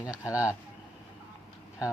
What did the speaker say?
นาคราช ท้า